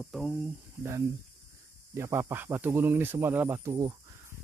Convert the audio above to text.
Potong dan di apa-apa. Batu gunung ini semua adalah batu.